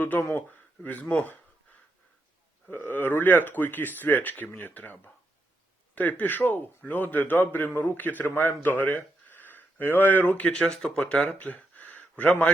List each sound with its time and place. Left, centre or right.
0.0 s speech: left
2.6 s a man's voice: left
10.5 s speech: centre